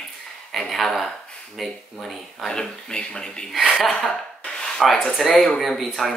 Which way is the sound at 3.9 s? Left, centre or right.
Centre.